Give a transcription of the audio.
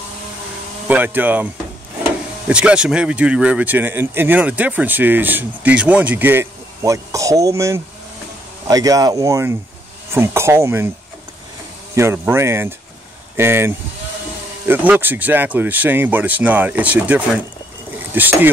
But it's got some heavy-duty rivets in it. And you know, the difference is these ones you get, like Coleman. I got one from Coleman, you know, the brand, and it looks exactly the same, but it's not. It's a different, the steel.